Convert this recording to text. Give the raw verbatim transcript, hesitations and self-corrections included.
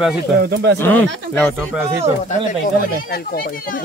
Pedacito. Le gustó un pedacito. Le gustó un pedacito. Dale, dale, El cojo.